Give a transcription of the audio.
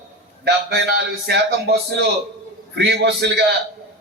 74% బస్సులు ఫ్రీ బస్సులుగా.